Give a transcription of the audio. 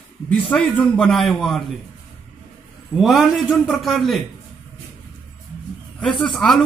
विषय जुन बनाए उहाँहरूले जुन प्रकारले एसएस आलु।